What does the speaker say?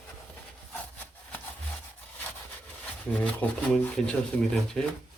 네, 거품은 괜찮습니다, 이제.